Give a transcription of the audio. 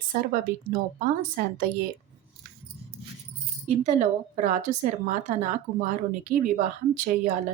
సర్వవిఘ్నోపశాంతయే. ఇంతలో రాజుశర్మ తన కుమారునికి వివాహం చేయాలని.